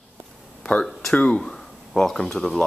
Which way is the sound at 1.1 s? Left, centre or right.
Left.